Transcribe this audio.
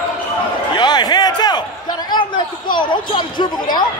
You all right, hands out. Got to outlet the ball. Don't try to dribble it out.